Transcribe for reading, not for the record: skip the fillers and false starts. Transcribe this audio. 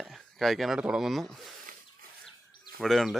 കായ്ക്കാനായിട്ട് തുടങ്ങുന്നു. ഇവിടെയുണ്ട്.